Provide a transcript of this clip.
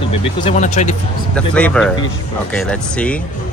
Because I want to try the flavor. Okay, let's see.